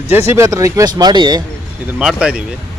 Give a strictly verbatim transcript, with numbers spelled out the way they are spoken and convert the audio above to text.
J C B ಹತ್ರ request ಮಾಡಿ ಇದನ್ನು ಮಾಡ್ತಾ ಇದ್ದೀವಿ.